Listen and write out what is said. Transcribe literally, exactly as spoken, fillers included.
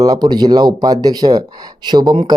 कोल्हापूर जिल्हा उपाध्यक्ष शुभम.